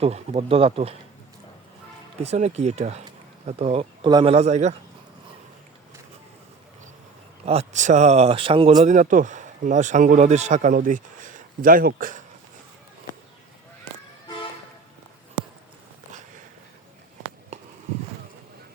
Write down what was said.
বৌদ্ধ ধাতু। পিছনে কি এটা? এত খোলামেলা জায়গা। আচ্ছা, সাঙ্গু নদী না তো? না, সাঙ্গু নদীর শাখা নদী। যাই হোক।